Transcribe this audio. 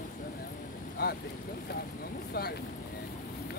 Ah, tem que cansar, senão não sai. É.